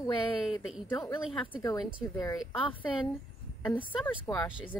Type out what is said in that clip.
Way that you don't really have to go into very often. And the summer squash is